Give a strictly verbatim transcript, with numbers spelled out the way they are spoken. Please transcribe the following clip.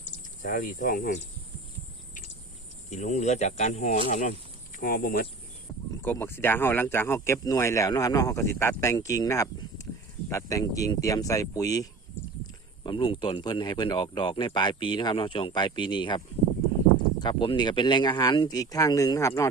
สาลีทองห้อง ที่หลงเหลือจากการห่อนะครับเนาะห่อบ่หมด กบบักสีดาเฮาหลังจากเฮาเก็บหน่วยแล้วนะครับเนาะเฮาก็สิตัดแต่งกิ่งนะครับ ตัดแต่งกิ่งเตรียมใส่ปุ๋ย บำรุงต้นเพิ่นให้เพิ่นออกดอกในปลายปีนะครับเนาะช่วงปลายปีนี้ครับ ครับผมนี่ก็เป็นแหล่งอาหารอีกทางหนึ่งนะครับเนาะ